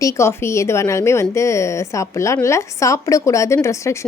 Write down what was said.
Tea coffee எது வேணாலுமே வந்து சாப்பிட்லாம். நல்லா சாப்பிடக்கூடாதுன்னு ரெஸ்ட்ரிக்ஷன்.